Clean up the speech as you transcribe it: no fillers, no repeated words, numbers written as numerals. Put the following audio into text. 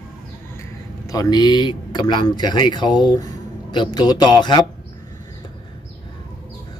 ตอนนี้กำลังจะให้เขาเติบโตต่อครับ